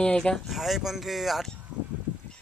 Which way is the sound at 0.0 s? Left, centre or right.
Left.